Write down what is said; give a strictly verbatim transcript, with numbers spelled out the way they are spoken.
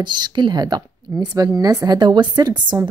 الشكل هذا. بالنسبة للناس هذا هو السر.